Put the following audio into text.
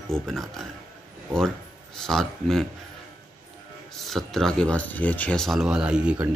Open आता है। और साथ में 17 के बाद ये 6 साल बाद आई ये।